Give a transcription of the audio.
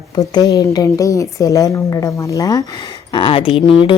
కాకపోతే ఏంటంటే సెలైన్ ఉండడం వల్ల అది నీడిల్.